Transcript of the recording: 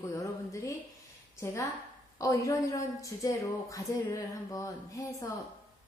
여러분들이 제가 이런 이런 주제로 과제를 한번 해서.